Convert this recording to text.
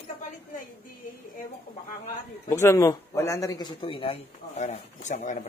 Kapalit na, hindi, ewan ko, baka nga rin. Buksan mo. Wala na rin kasi ito, inay. Aka na, buksan mo, aka na.